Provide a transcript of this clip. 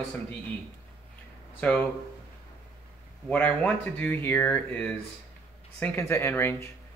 Some DE. So what I want to do here is sink into nrange.